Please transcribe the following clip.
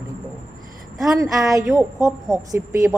ริบูรณ์ท่านอายุครบ 60 ปี